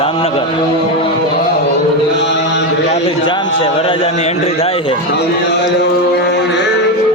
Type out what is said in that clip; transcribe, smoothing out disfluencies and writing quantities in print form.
Jamnagar. Traffic jam છે, વરરાજાની entry થાય છે.